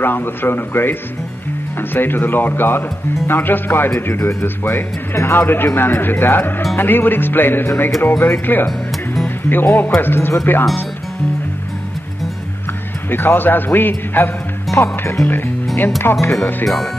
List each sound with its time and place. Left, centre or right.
0.0 s speech: left
8.6 s music: centre
9.5 s speech: left
13.1 s speech: left
14.7 s speech: left
15.2 s speech: left
16.6 s speech: centre